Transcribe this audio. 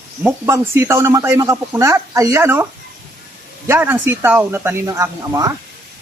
Mukbang sitaw naman tayo mga kapuknat. Ayan oh. Yan ang sitaw na tanim ng aking ama.